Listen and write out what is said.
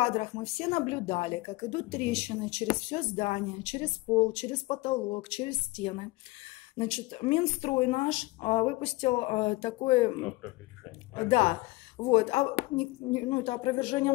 Кадрах мы все наблюдали, как идут трещины через все здание, через пол, через потолок, через стены. Значит, Минстрой наш выпустил такое... Да, вот, ну, это опровержение.